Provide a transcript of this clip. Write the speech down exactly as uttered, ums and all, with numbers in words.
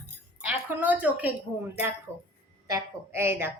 এখনও চোখে ঘুম, দেখো দেখো, এই দেখো।